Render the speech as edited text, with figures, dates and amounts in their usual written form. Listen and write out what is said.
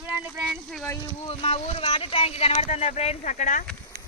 చూడండి ఫ్రెండ్స్, ఇగో మా ఊరు వాటర్ ట్యాంక్ కనబడుతుందా ఫ్రెండ్స్ అక్కడ.